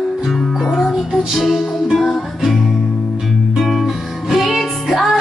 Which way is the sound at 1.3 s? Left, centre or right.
Centre.